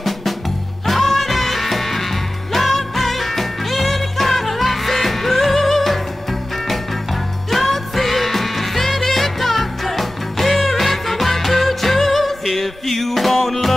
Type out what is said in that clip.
Heartache, love pain, any kind of lovesick blues. Don't see any doctor, here is the one to choose. If you want love.